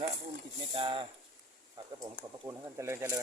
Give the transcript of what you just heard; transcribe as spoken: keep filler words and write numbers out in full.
นะผู้มีจิตเมตตา ครับผมขอบพระคุณท่านเจริญเจริญ